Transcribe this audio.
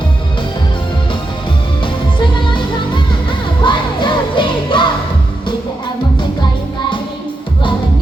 ช่วยกันร้องอีกครั้งค่ะอ่ะ One two three go. ได้แต่แอบมองเธอไกลไกลๆว่า